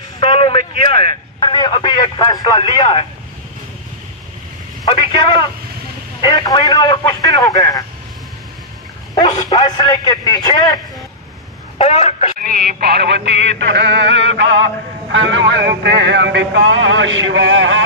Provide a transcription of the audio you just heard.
सालों में किया है। ने अभी एक फैसला लिया है, अभी केवल एक महीना और कुछ दिन हो गए हैं। उस फैसले के पीछे और कृष्णी पार्वती दुर्गा हनुमंते अंबिका शिवा।